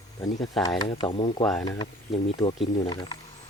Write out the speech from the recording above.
ตอนนี้ก็สายแล้วครับ2 โมงกว่านะครับ ยังมีตัวกินอยู่นะครับ